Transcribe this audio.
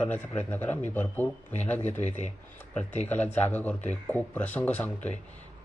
करण्याचा प्रयत्न करा. मी भरपूर मेहनत घेतो इथे, प्रत्येकाला जागा करतो आहे, खूप प्रसंग सांगतो आहे.